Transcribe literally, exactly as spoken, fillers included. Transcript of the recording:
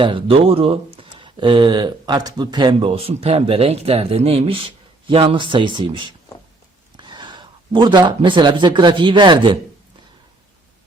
Doğru. Ee, artık bu pembe olsun. Pembe renklerde neymiş? Yanlış sayısıymış. Burada mesela bize grafiği verdi.